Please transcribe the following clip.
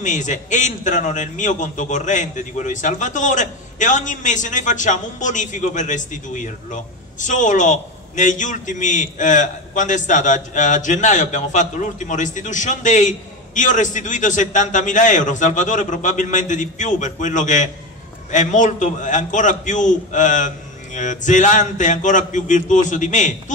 Mese entrano nel mio conto corrente di quello di Salvatore e ogni mese noi facciamo un bonifico per restituirlo. Solo negli ultimi, quando è stato a gennaio abbiamo fatto l'ultimo Restitution Day, io ho restituito 70.000 euro, Salvatore probabilmente di più per quello che è molto, ancora più zelante, ancora più virtuoso di me.